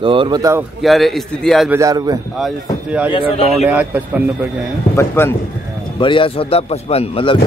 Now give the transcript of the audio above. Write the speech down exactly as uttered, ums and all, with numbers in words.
तो और बताओ क्या स्थिति है आज बाजार में? आज स्थिति आज रेट डाउन है, आज पचपन रुपए के हैं। पचपन, बढ़िया सौदा पचपन, मतलब।